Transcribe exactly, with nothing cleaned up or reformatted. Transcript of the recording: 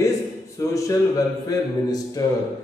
Is social welfare minister.